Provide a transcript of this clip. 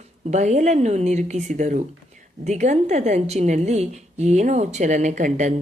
ಬಯಲನ್ನು ನಿರೂಕಿಸಿದರು. ದಿಗಂತದಂಚಿನಲ್ಲಿ ಏನೋ ಚಲನೆ ಕಂಡಂತೆ.